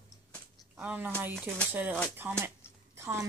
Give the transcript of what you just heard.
I don't know how YouTubers say that, like comment.